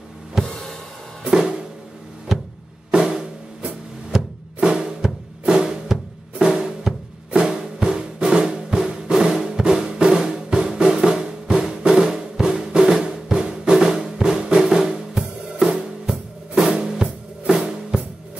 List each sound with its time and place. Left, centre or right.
0.4 s drum kit: centre
1.2 s music: centre
2.3 s music: centre
2.9 s music: centre
11.9 s drum: centre